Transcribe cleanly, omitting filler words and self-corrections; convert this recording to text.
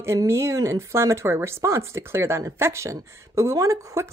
Immune inflammatory response to clear that infection, but we want to quickly